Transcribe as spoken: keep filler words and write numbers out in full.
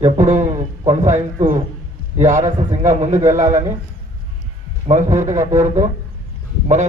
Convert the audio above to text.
ఎప్పుడూ కొనసాగిస్తూ ఈ ఆర్ఎస్ఎస్ ఇంకా ముందుకు వెళ్ళాలని మనస్ఫూర్తిగా కోరుతూ మరో.